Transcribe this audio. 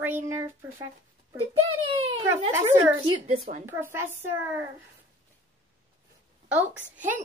Trainer, Professor. That's really cute, this one. Professor Oak's Hint.